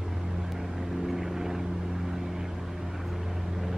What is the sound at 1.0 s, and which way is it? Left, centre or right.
Vehicle, centre.